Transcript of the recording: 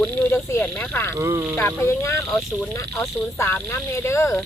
อยู่จังเสียนไหมค่ะ กับพยายามเอา0นะเอา03นำเนเด้อ